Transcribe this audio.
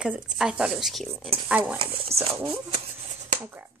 Because I thought it was cute and I wanted it, so I grabbed